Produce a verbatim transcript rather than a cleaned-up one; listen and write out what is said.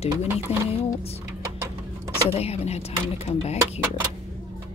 do anything else. So they haven't had time to come back here.